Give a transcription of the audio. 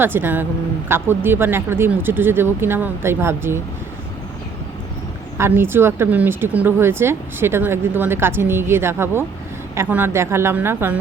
পারছি না, কাপড় দিয়ে বা ন্যাকড়া দিয়ে মুছে টুছে দেবো কি না তাই ভাবছি। আর নিচেও একটা মিষ্টি কুমড়ো হয়েছে, সেটা তো একদিন তোমাদের কাছে নিয়ে গিয়ে দেখাবো, এখন আর দেখালাম না কারণ।